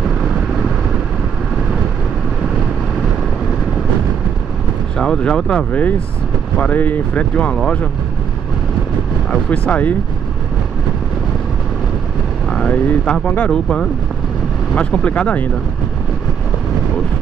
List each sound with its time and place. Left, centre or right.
4.9 s speech: centre
9.5 s speech: centre
12.4 s speech: centre